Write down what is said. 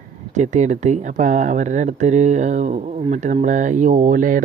ചെത്തിയെടുത്ത്. അപ്പോൾ അവരുടെ അടുത്തൊരു മറ്റേ നമ്മുടെ ഈ ഓലയുടെ.